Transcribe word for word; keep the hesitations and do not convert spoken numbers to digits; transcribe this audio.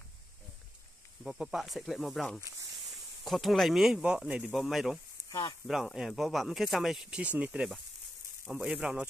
Bo pa pa sekle mo brown. Khothong lai mi bo nei di bo mairong. Ha. Brown eh bo ba mkhe chamai fish ni tre ba. Ambo e brown no.